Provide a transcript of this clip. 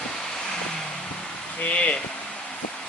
โอเค